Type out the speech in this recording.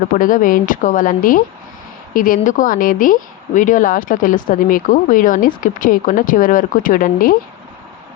పొడిగా వేయించుకోవాలండి. ఇది ఎందుకు అనేది వీడియో లాస్ట్లో తెలుస్తుంది మీకు. వీడియోని స్కిప్ చేయకుండా చివరి వరకు చూడండి.